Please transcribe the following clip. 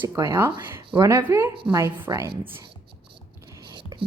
거예요. One of my friends.